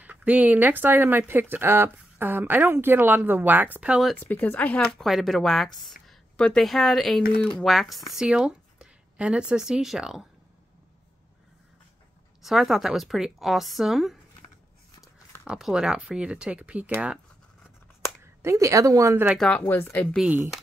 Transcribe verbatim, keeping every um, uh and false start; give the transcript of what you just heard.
The next item I picked up, um, I don't get a lot of the wax pellets because I have quite a bit of wax, but they had a new wax seal, and it's a seashell. So I thought that was pretty awesome. I'll pull it out for you to take a peek at. I think the other one that I got was a bee.